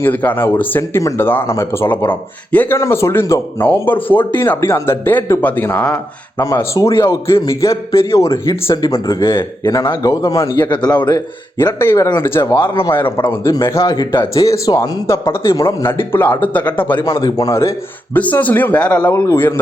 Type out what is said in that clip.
இதுக்கான ஒரு சென்டிமெண்ட்டை தான் நம்ம இப்போ சொல்ல போகிறோம். ஏற்கனவே நம்ம சொல்லியிருந்தோம், நவம்பர் 14 அப்படின்னு அந்த டேட்டு பார்த்தீங்கன்னா நம்ம சூர்யாவுக்கு மிகப்பெரிய ஒரு ஹிட் சென்டிமெண்ட் இருக்குது. என்னன்னா கௌதமன் இயக்கத்தில் அவர் இரட்டை வேடம் நடித்த வாரணமாயிரம் படம் வந்து மெகா ஹிட் ஆச்சு. ஸோ அந்த படத்தின் மூலம் நடிப்பில் அடுத்த கட்ட பரிமாணத்துக்கு போனார். பிஸ்னஸ்லையும் வேற லெவலுக்கு உயர்ந்தார்.